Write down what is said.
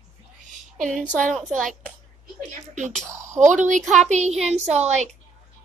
And so I don't feel like I'm totally copying him, so like.